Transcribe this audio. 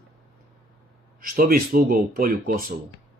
Što bi slugo u polju Kosovu?